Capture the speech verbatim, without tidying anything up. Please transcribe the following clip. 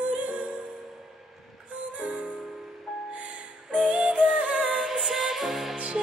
네가 항상.